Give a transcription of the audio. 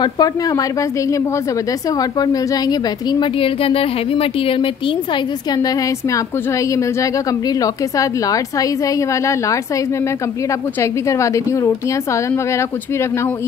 Hotpot में हमारे पास देख लें बहुत ज़बरदस्त से हॉटपॉट मिल जाएंगे, बेहतरीन मटेरियल के अंदर, हैवी मटेरियल में 3 साइजेस के अंदर है। इसमें आपको जो है ये मिल जाएगा कंप्लीट लॉक के साथ। लार्ज साइज़ है ये वाला, लार्ज साइज़ में मैं कंप्लीट आपको चेक भी करवा देती हूँ। रोटियाँ, सालन वगैरह कुछ भी रखना हो।